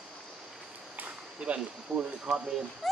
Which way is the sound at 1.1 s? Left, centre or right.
Right.